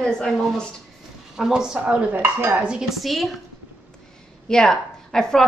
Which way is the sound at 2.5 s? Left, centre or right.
Centre.